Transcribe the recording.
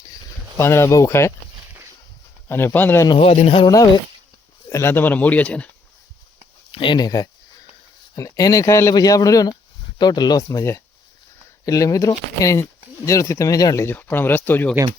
પાંદડા બહુ ખાય અને પાંદડાનો હવા દિન સારો ના આવે એટલે આ તમારા મૂળિયા છે ને એને ખાય, અને એને ખાય એટલે પછી આપણું રહ્યો ને ટોટલ લોસમાં જાય. એટલે મિત્રો, એની જરૂરથી તમે જાણ લેજો. પણ આમ રસ્તો જુઓ કેમ.